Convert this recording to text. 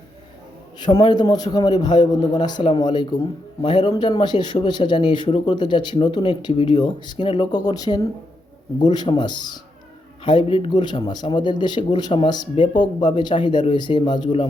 সম্মানিত মৎস্য খামারি ভাই ও বন্ধুগণ, আসসালামু আলাইকুম। মাহে রমজান মাসের শুভেচ্ছা জানিয়ে শুরু করতে যাচ্ছি নতুন একটি ভিডিও। স্ক্রিনে লক্ষ্য করছেন গুলশা মাছ, হাইব্রিড গুলশা মাছ। আমাদের দেশে গুলশা মাছ ব্যাপকভাবে চাহিদা রয়েছে। এই মাছগুলো।